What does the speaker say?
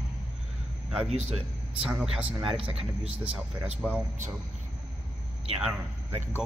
Now, I've used the Silent Hill Cinematics. I kind of used this outfit as well. So, yeah, I don't know. Like, go.